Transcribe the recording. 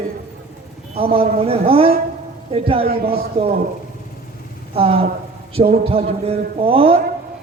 আমার মনে হয় এটাই বাস্তব। আর 4 জুনের পর।